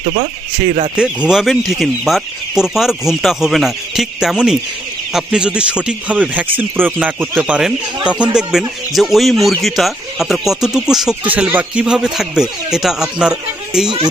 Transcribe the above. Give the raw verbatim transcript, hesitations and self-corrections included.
বা সেই রাতে ঘুমাবেন ঠিকই, বাট প্রপার ঘুমটা হবে না। ঠিক তেমনই আপনি যদি সঠিকভাবে ভ্যাকসিন প্রয়োগ না করতে পারেন, তখন দেখবেন যে ওই মুরগিটা আপনার কতটুকু শক্তিশালী বা কিভাবে থাকবে, এটা আপনার এই।